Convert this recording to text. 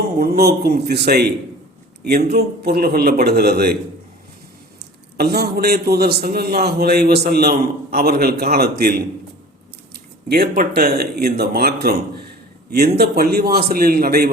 முன்னோக்கும் திசை என்றும் பொருள் கொள்ளப்படுகிறது. அல்லாஹுடைய தூதர் ஸல்லல்லாஹு அலைஹி வஸல்லம் அவர்கள் காலத்தில் ஏற்பட்ட இந்த மாற்றம் எந்த பள்ளிவாசலில்.